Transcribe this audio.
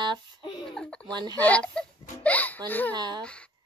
One half, one half.